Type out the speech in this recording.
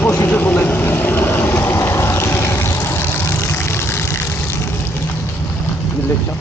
Positif.